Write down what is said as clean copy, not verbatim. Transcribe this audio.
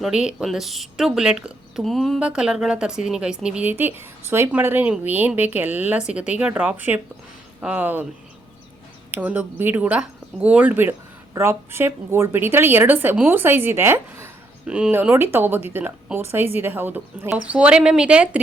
ನೋಡಿ, ಒಂದಷ್ಟು ಬುಲೆಟ್ ತುಂಬ ಕಲರ್ಗಳನ್ನ ತರಿಸಿದ್ದೀನಿ ಗೈಸ್. ನೀವು ಈ ರೀತಿ ಸ್ವೈಪ್ ಮಾಡಿದ್ರೆ ನಿಮ್ಗೆ ಏನು ಬೇಕು ಎಲ್ಲ ಸಿಗುತ್ತೆ. ಈಗ ಡ್ರಾಪ್ ಶೇಪ್ ಒಂದು ಬೀಡ್ ಕೂಡ, gold bead, drop shape gold bead. ಇದರಲ್ಲಿ ಎರಡು ಮೂರು ಸೈಜ್ ಇದೆ. ನೋಡಿ, ತೊಗೋಬೋದು ಇದನ್ನು. ಮೂರು ಸೈಜ್ ಇದೆ, ಹೌದು. 4 mm ಇದೆ. 3.